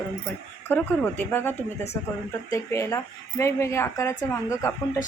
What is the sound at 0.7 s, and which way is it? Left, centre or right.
A woman's voice, centre.